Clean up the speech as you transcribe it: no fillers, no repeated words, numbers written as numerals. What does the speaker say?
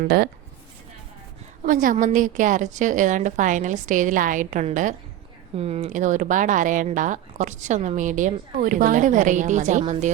അപ്പം ചമ്മന്തിയൊക്കെ അരച്ച് ഏതാണ്ട് ഫൈനൽ സ്റ്റേജിലായിട്ടുണ്ട്. ഇത് ഒരുപാട് അരയണ്ട, കുറച്ചൊന്ന് മീഡിയം. ഒരുപാട് വെറൈറ്റി ചമ്മന്തി.